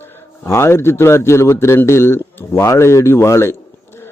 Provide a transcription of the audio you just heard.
1972இல் வாழையடி வாழை.